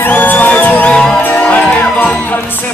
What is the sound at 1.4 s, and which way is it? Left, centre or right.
Music, left.